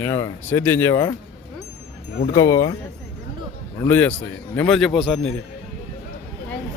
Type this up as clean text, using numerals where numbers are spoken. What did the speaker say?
సేద్యం చేయవా? గుంటకపోవా? రెండు చేస్తాయి. నెంబర్ చెప్పు సార్ నీది.